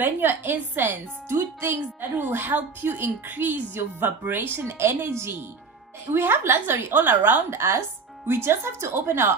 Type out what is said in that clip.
Burn your incense. Do things that will help you increase your vibration energy. We have luxury all around us. We just have to open our